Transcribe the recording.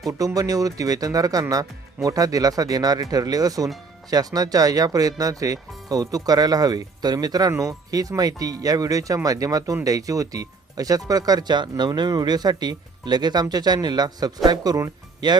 कुटुंब निवृत्ती वेतनधारकांना मोठा दिलासा देणारे ठरले असून शासनाच्या या प्रयत्नाचे कौतुक करायला हवे. तर मित्रांनो, हीच माहिती या व्हिडिओच्या माध्यमातून द्यायची होती. अशाच प्रकारच्या नवनवीन व्हिडिओसाठी लगेच आमच्या चॅनेलला सबस्क्राईब करून या.